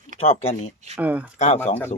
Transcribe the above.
ชอบแค่นี้ เออ 920